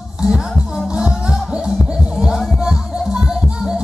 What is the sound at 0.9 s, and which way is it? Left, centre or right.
Music, centre.